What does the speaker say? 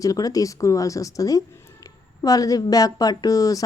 కూడా తీసుకోవాల్సి వస్తుంది. వాళ్ళది బ్యాక్ పార్ట్.